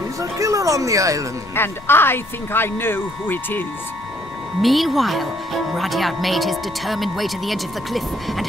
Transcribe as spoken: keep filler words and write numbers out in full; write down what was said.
There's a killer on the island. And I think I know who it is. Meanwhile, Rudyard made his determined way to the edge of the cliff and